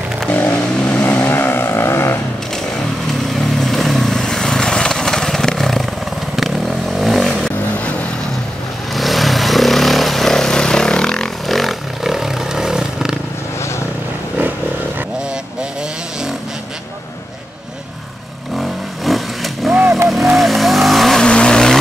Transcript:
(no speech)